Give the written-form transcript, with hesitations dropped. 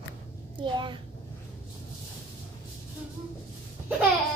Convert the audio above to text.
Yeah.